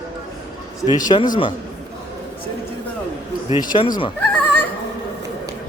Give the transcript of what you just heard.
Değişeceğiniz mi? Seninkini ben alayım. Değişeceğiniz mi?